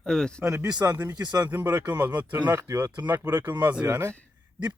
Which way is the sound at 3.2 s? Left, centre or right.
Right.